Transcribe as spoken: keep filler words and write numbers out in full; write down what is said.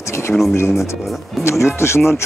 iki bin on bir yılından itibaren. Yurt dışından